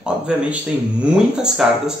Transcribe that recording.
Obviamente tem muitas cartas.